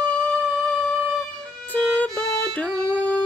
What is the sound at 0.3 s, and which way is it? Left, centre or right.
Music, centre.